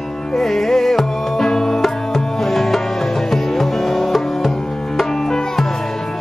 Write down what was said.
Eh oh, eh oh.